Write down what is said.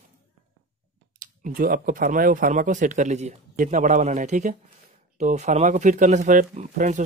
जो आपका फार्मा है वो फार्मा को सेट कर लीजिए जितना बड़ा बनाना है, ठीक है। तो फार्मा को फिट करने से फ्रेंड्स।